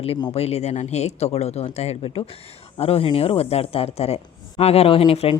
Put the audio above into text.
Mobile ಇದೆ, ನಾನು ಹೇಗೆ ತೊಗೊಳ್ಳೋದು ಅಂತ ಹೇಳಿಬಿಟ್ಟು ರೋಹಿಣಿಯವರು ಒದ್ದಾಡ್ತಾ ಇರ್ತಾರೆ. ಆಗ ರೋಹಿಣಿ ಫ್ರೆಂಡ್.